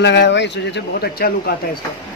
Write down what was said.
लगाया हुआ है, इस वजह से बहुत अच्छा लुक आता है इसका।